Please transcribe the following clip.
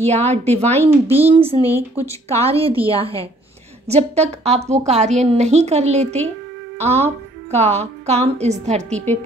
या divine beings ने कुछ कार्य दिया है, जब तक आप वो कार्य नहीं कर लेते आपका काम इस धरती पे।